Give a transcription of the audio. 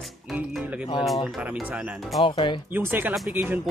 Ilagay mo na lang doon para minsanan. Okay. Yung second application po.